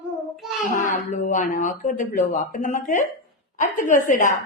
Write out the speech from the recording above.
ആ, ബ്ലൂ ആണ്. ഓക്കെ, ഇത് ബ്ലൂ. അപ്പൊ നമുക്ക് അടുത്ത ഡ്രസ് ഇടാം.